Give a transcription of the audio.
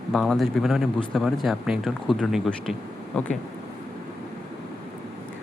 বাংলাদেশ বিমান বাহিনী বুঝতে পারে যে আপনি একজন ক্ষুদ্র নৃগোষ্ঠী। ওকে।